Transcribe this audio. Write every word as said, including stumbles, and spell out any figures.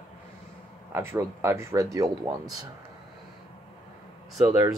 I've just read, I've just read the old ones. So there's.